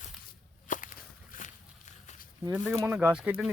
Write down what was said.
এখান থেকে মনে হয় ঘাস কেটে।